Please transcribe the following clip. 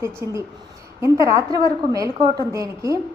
తెచ్చింది. ఇంత రాత్రి వరకు మేలుకోవటం దేనికి?